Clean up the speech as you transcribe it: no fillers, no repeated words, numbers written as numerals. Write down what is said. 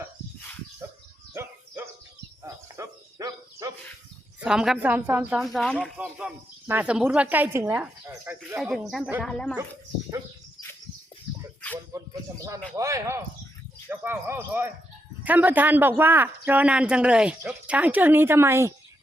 ซ้อมครับซ้อมซ้อมซ้อมซ้อม ซ้อมซ้อมซ้อม มาสมมุติว่าใกล้ถึงแล้ว ใกล้ถึงแล้ว ใกล้ถึงท่านประธานแล้วมา คนสัมภาษณ์นะคอยเฮาเจ้าเฝ้าเฮาถอย ท่านประธานบอกว่ารอนานจังเลย ช้างเชือกนี้ทำไม